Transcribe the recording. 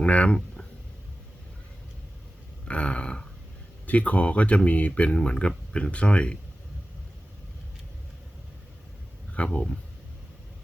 น้ำ ที่คอก็จะมีเป็นเหมือนกับเป็นสร้อย ครับผม